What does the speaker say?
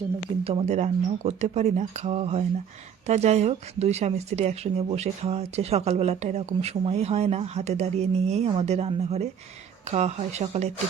জন্য কিন্তু আমাদের রান্নাও করতে পারি না, খাওয়া হয় না। তা যাই হোক, দুই স্বামী স্ত্রী একসঙ্গে বসে খাওয়া হচ্ছে। সকালবেলাটা এরকম সময়ই হয় না, হাতে দাঁড়িয়ে নিয়েই আমাদের রান্নাঘরে খাওয়া হয়। সকালে একটু।